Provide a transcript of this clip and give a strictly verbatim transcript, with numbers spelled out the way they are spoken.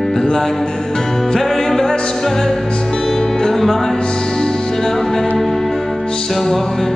But like the very best plans of mice and of men, so often.